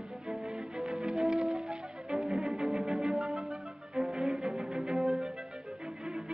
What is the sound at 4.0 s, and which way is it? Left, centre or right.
Cello, centre.